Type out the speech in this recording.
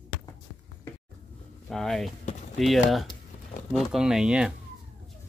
Rồi đi mua con này nha.